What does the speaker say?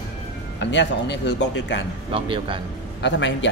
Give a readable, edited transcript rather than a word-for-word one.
อันเนี้ยสององค์เนี้ยคือบล็อกเดียวกัน บล็อกเดียวกัน แล้วทำไมถึง